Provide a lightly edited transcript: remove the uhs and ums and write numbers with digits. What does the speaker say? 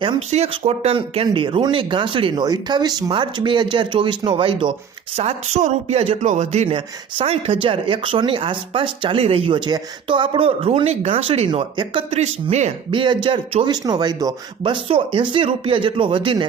MCX cotton candy રૂની ગાંસડીનો 28 March 2024નો વાયદો 700 રૂપિયા જેટલો વધીને 60,100ની આસપાસ ચાલી રહ્યો છે. તો આપણો રૂની ગાંસડીનો 31 મે 2024નો વાયદો 280 રૂપિયા જેટલો વધીને.